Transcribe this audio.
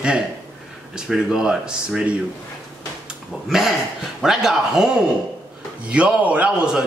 I swear to God, I swear to you. But man, when I got home, yo, that was a